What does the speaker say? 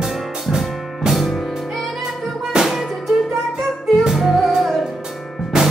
And after a while, it's too dark to feel good.